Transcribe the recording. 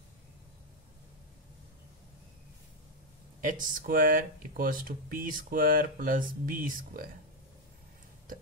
H square equals to P square plus B square. तो